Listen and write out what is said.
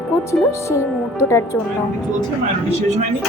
করছিল সেই মুহূর্তটার জন্য। চলছে, মায়ের শেষ হয়নি।